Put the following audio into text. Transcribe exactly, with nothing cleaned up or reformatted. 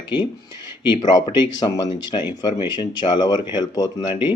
ఈ ప్రాపర్టీకి సంబంధించిన ఇన్ఫర్మేషన్ చాలా వరకు హెల్ప్ అవుతుందండి.